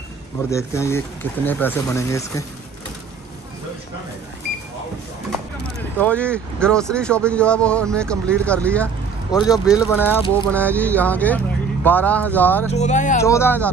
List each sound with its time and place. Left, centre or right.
0.5 s speech: centre
5.9 s speech: centre
9.7 s speech: centre
12.7 s speech: left
13.2 s speech: centre